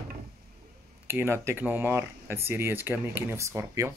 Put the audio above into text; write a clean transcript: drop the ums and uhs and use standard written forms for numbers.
كاينه تكنومار، هاد السيريات كاملين كاينين في سكوربيون.